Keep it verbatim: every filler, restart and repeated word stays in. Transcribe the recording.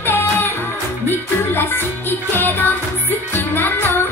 憎らしいけど好きなの。